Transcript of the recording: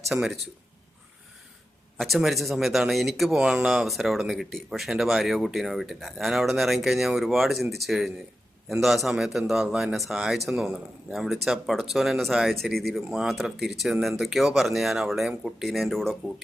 അച്ഛൻ മരിച്ചു. അച്ഛൻ മരിച്ച സമയത്താണ് എനിക്ക് പോകാനുള്ള അവസരം അവിടെ നിന്ന് കിട്ടി. പക്ഷേ എന്റെ ഭാര്യയോ കുട്ടീനോ വിട്ടില്ല. ഞാൻ അവിടെ നിന്ന് ഇറങ്ങിക്കഴിഞ്ഞാൽ ഒരുപാട് ചിന്തിച്ചു കഴിഞ്ഞ് എന്തോ ആ സമയത്ത് എന്തോ അള്ളാഹ് എന്നെ സഹായിച്ചെന്ന് തോന്നണം. ഞാൻ വിളിച്ച പടച്ചോൻ എന്നെ സഹായിച്ച രീതിയിൽ മാത്രം തിരിച്ചു നിന്ന് എന്തൊക്കെയോ പറഞ്ഞ് ഞാൻ അവളെയും കുട്ടീനെ എന്റെ കൂടെ കൂട്ടി.